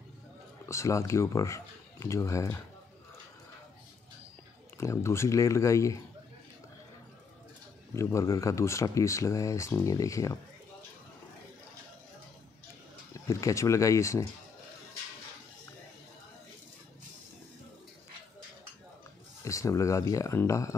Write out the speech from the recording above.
सलाद के ऊपर जो है अब दूसरी लेयर लगाई है, जो बर्गर का दूसरा पीस लगाया है इसने, ये देखिए आप। फिर केचप लगाई इसने, इसने लगा दिया अंडा।